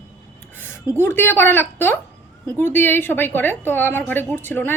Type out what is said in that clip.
গুড় দিয়ে করা লাগতো, গুড় দিয়েই সবাই করে, তো আমার ঘরে গুড় ছিল না।